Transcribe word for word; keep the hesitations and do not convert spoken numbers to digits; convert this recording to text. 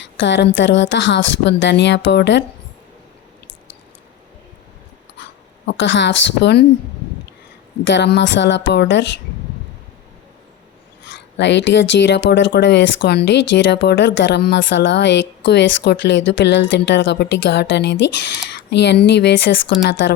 కారం తర్వాత half spoon ధనియా powder, ఒక half spoon garam masala powder, లైట్గా జీరా పౌడర్ కూడా వేసుకోండి. జీరా పౌడర్, గరం మసాలా ఎక్కువ వేసుకోవట్లేదు, పిల్లలు తింటారు కాబట్టి ఘాట్ అనేది. ఇవన్నీ వేసేసుకున్న తర్వాత.